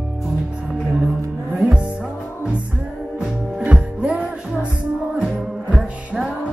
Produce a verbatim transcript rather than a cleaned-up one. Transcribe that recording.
Утомленное солнце нежно с морем прощалось.